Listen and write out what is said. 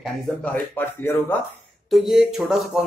Mechanism का हर एक part clear होगा। तो ये एक छोटा सा।